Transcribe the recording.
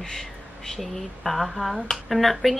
Shade Baja. I'm not bringing